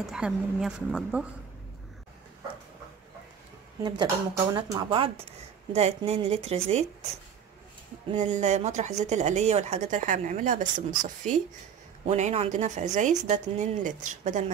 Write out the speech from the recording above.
إحنا بنرميها في المطبخ. نبدأ بالمكونات مع بعض. ده 2 لتر زيت من مطرح زيت القلية والحاجات اللي إحنا بنعملها، بس بنصفيه ونعينه عندنا في ازايز. ده 2 لتر بدل ما.